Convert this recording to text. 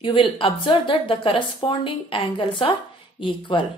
You will observe that the corresponding angles are equal.